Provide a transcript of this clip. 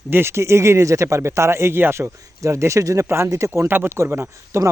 দেশকে এগিয়ে নিয়ে যেতে পারবে, তারা এগিয়ে আসো। যারা দেশের জন্য প্রাণ দিতে কুণ্ঠাবোধ করবে না, তোমরা।